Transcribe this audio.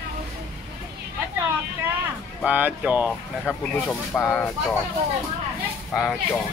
ปลาจอกจ้า ปลาจอกนะครับ คุณผู้ชมปลาจอก ปลาจอก